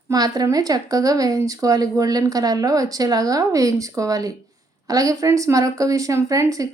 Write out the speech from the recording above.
మాత్రమే చక్కగా వేయించుకోవాలి. గోల్డెన్ కలర్లో వచ్చేలాగా వేయించుకోవాలి. అలాగే ఫ్రెండ్స్, మరొక విషయం ఫ్రెండ్స్.